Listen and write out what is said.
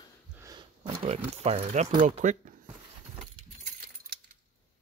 I'll go ahead and fire it up real quick.